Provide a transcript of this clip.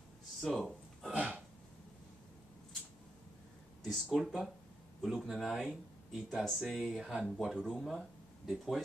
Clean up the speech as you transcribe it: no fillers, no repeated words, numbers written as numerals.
So, deskulpa, uluk nanain ita sei han buat ruma, depois.